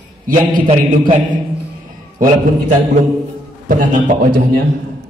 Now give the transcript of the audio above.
Yang kita rindukan walaupun kita belum pernah nampak wajahnya.